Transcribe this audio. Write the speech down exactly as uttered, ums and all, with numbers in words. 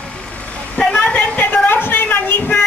Tematem tegorocznej manify.